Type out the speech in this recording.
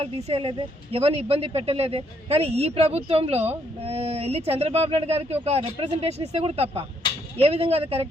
తీసేయలేదే, ఎవరిని ఇబ్బంది పెట్టలేదే. కానీ ఈ ప్రభుత్వంలో వెళ్ళి చంద్రబాబు నాయుడు గారికి ఒక రిప్రజెంటేషన్ ఇస్తే కూడా తప్ప. ఏ విధంగా అది కరెక్ట్?